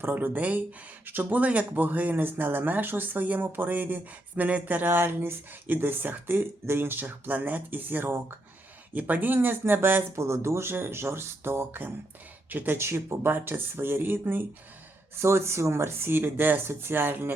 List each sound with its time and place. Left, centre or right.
0.0 s speech: right
10.2 s speech: right
15.2 s speech: right